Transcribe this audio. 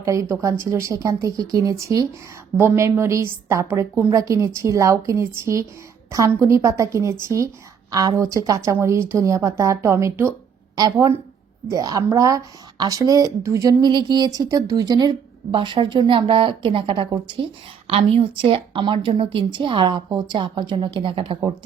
তরকারির দোকান ছিল, সেখান থেকে কিনেছি বোম্বে মরিচ, তারপরে কুমড়া কিনেছি, লাউ কিনেছি, থানকুনি পাতা কিনেছি, আর হচ্ছে কাঁচামরিচ, ধনিয়া পাতা, টমেটো। এবং আমরা আসলে দুজন মিলে গিয়েছি, তো দুজনের বাসার জন্য আমরা কেনাকাটা করছি। আমি হচ্ছে আমার জন্য কিনছি আর আপা হচ্ছে আপার জন্য কেনাকাটা করতে।